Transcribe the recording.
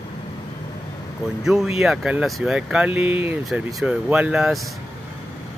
Con lluvia acá en la ciudad de Cali, el servicio de Wallace.